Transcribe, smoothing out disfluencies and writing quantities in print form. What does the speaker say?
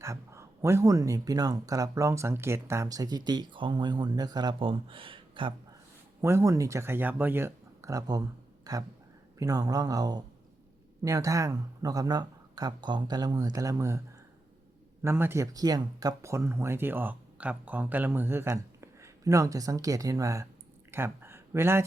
ครับหวยหุ้นนี่พี่น้องกลับลองสังเกตตามสถิติของหวยหุ้นเด้อครับผม ครับ หวยหุ้นนี่จะขยับบ่เยอะครับผมครับพี่น้องลองเอา แนวทางเนาะครับเนาะครับของแต่ละมือแต่ละมือ นำมาเทียบเคียงกับผลหวยที่ออกครับของแต่ละมือคือกัน พี่น้องจะสังเกตเห็นว่าครับเวลา